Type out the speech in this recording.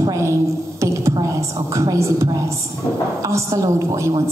Praying big prayers or crazy prayers. Ask the Lord what He wants.